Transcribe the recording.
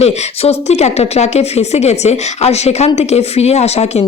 স্বস্তিক একটা ট্রাকে ফেসে গেছে আর সেখান থেকে ফিরে আসা কিন্তু।